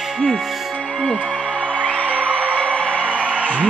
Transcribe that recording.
Jeez. Oh.